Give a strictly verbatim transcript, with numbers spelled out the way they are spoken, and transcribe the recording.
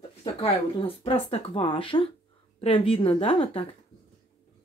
Такая вот у нас простокваша. Прям видно, да, вот так?